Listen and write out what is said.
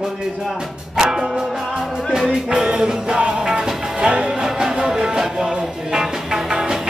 Con ella a todo dar te dijeron ya, baila de esta noche.